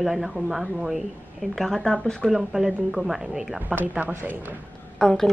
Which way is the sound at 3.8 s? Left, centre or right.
Right.